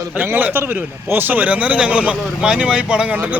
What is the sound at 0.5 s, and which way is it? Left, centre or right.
A man's voice, right.